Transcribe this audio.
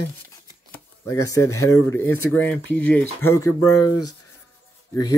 Like I said, head over to Instagram, PGH Pokebros. You're here.